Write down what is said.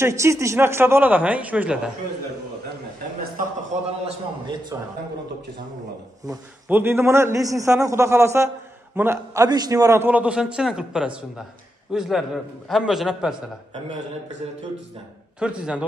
Чисто ishini qishlarda oladi, ha, ish o'zlarda. Shu o'zlari bo'ladi hammasi. Hammasi taxta xodan alashmanmi hech joyini. Grunt olib kelsam bo'ladi. Bo'ldi, endi buni лестница ni xudo xolasa, buni обычный variant bo'ladi bo'lsa nechadan qilib berasiz shunda? O'zlari hamma o'zini olib bersalar. Hamma o'zini olib bersalar 400 dan. 400 dan.